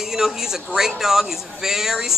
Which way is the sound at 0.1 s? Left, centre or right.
Centre.